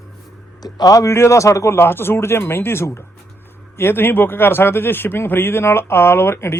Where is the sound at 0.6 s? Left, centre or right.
Left.